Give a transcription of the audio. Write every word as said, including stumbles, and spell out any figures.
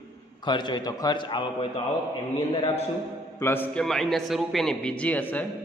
ખર્ચ હોય તો ખર્ચ, આવક હોય તો આવક, એમની અંદર આપશું. પ્લસ કે માઇનસ સ્વરૂપે. એની બીજી અસર.